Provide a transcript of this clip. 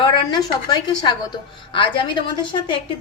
রান্না সবাইকে স্বাগত। আজ আমি তোমাদের সাথে একটি